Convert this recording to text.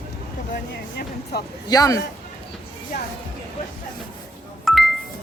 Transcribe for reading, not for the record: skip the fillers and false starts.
Chyba nie wiem co. Jan. Jan.